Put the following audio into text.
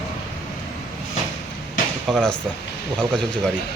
ফাঁকা রাস্তা, খুব হালকা চলছে গাড়ি।